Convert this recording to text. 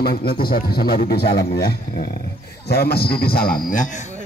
Nanti saya sama Rudi Salam ya. Sama Mas Rudi Salam ya.